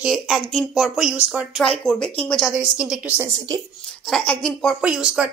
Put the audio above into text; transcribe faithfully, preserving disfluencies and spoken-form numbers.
একদিন পর পর ইউজ করার ট্রাই করবে, কিংবা যাদের স্কিনটা একটু সেন্সিটিভ তারা একদিন পর পর ইউজ করার।